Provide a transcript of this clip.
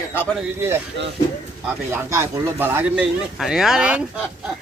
කපන විදිය අපේ ලංකාවේ කොල්ලෝ බලාගෙන ඉන්නේ. අනිවාර්යෙන්.